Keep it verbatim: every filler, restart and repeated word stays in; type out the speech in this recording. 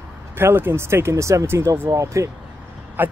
Pelicans taking the seventeenth overall pick. I